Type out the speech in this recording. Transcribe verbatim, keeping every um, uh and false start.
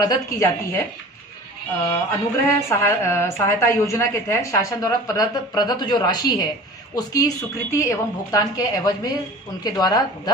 प्रदत्त की जाती है। अनुग्रह सहायता योजना के तहत शासन द्वारा प्रदत्त प्रदत्त जो राशि है उसकी स्वीकृति एवं भुगतान के एवज में उनके द्वारा।